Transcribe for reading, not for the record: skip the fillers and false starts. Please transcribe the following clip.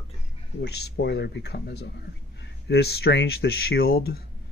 Which, spoiler, become his arm. It is strange the shield.